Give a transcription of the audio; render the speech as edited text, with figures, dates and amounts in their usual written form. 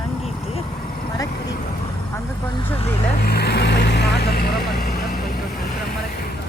தங்கிட்டு மரக்கறி அங்கே கொஞ்சம் வேலை போய் பார்க்க போகிறோம். அதுக்கு தான் போய் கொண்டு இருக்கிறோம். மரக்கறி.